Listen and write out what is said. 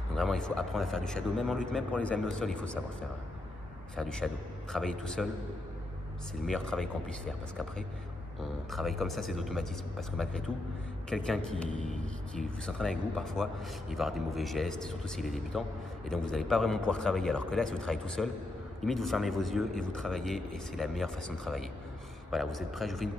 Donc vraiment, il faut apprendre à faire du shadow, même en lutte, même pour les amener au sol, il faut savoir faire du shadow. Travailler tout seul, c'est le meilleur travail qu'on puisse faire parce qu'après, on travaille comme ça ses automatismes. Parce que malgré tout, quelqu'un qui vous s'entraîne avec vous, parfois, il va avoir des mauvais gestes, surtout s'il est débutant. Et donc, vous n'allez pas vraiment pouvoir travailler. Alors que là, si vous travaillez tout seul, limite, vous fermez vos yeux et vous travaillez et c'est la meilleure façon de travailler. Voilà, vous êtes prêts? Je vous fais une